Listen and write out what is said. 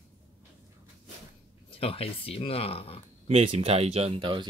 又係閃啦！咩閃卡呢張？等。